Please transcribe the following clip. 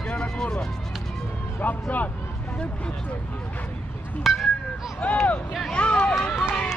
Get la curva. Drop shot. They're pitchers.